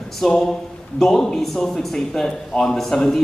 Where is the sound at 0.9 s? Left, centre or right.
Centre.